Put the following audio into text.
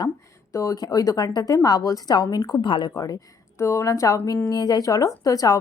তো ওই দোকানটাতে মা বলছে চাউমিন খুব ভালো করে, তো বললাম চাউমিন নিয়ে যাই চলো। তো।